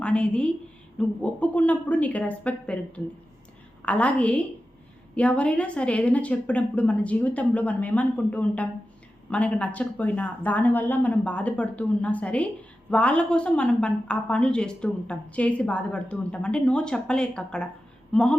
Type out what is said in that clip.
అనేది నువ్వు ఒప్పుకున్నప్పుడు నీకు రెస్పెక్ట్ పెరుగుతుంది. అలాగే ఎవరైనా సరే ఏదైనా చెప్పినప్పుడు మన జీవితంలో మనం ఏమనుకుంటూ ఉంటాం, మనకు నచ్చకపోయినా దానివల్ల మనం బాధపడుతూ ఉన్నా సరే వాళ్ళ కోసం మనం ఆ పనులు చేస్తూ ఉంటాం, చేసి బాధపడుతూ ఉంటాం. అంటే నో చెప్పలేక అక్కడ మొహం.